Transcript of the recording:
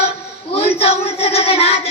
उंच उंच गगनात.